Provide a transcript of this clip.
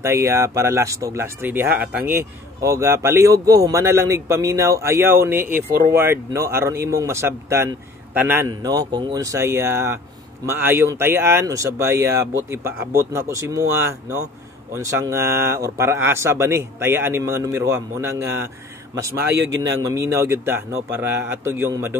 Tay para last og last 3 diha atangi og palihog ko humana lang nig paminaw, ayaw ni i-forward, no, aron imong masabtan tanan, no, kung unsay maayong tayaan, unsa bay bot ipaabot nako si mua, no, unsang or para asa ba ni tayaan ni mga numero mo nang mas maayo gyud nang maminaw gyud ta, no, para ato yung.